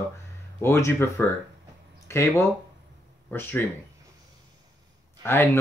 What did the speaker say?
What would you prefer? Cable or streaming? I